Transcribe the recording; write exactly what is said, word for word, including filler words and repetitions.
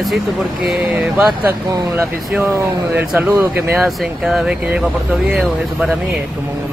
Porque basta con la afición, el saludo que me hacen cada vez que llego a Portoviejo, eso para mí es como un